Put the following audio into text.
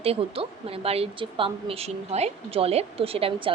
হতো, মানে বাড়ির যে পাম্প মেশিন হয় জলের, তো সেটা আমি।